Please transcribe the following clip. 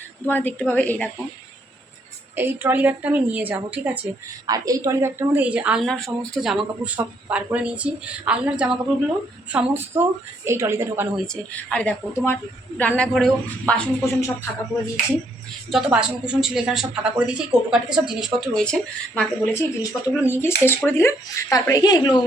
তোমরা দেখতে পাবে, এই দেখো, এই ট্রলি ব্যাগটা আমি নিয়ে যাব, ঠিক আছে। আর এই ট্রলি ব্যাগটার মধ্যে এই যে আলনার সমস্ত জামা কাপড় সব বার করে নিয়েছি। আলনার জামা কাপড়গুলো সমস্ত এই ট্রলিতে ঢোকানো হয়েছে। আর দেখো, তোমার রান্নাঘরেও বাসন কোসন সব ফাঁকা করে দিয়েছি। যত বাসন কোসন ছিল এখানে সব ফাঁকা করে দিয়েছি। এই কৌটোকাটিতে সব জিনিসপত্র রয়েছে। মাকে বলেছি এই জিনিসপত্রগুলো নিয়ে গিয়ে শেষ করে দিলে তারপরে গিয়ে এগুলো।